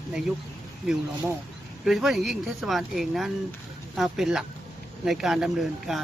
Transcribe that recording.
ในยุค New Normal โดยเฉพาะอย่างยิ่งเทศบาลเองนั้น เป็นหลัก ในการดำเนินการ